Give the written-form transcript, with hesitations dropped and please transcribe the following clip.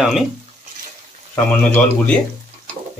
আমি সামান্য জল গুলিয়ে।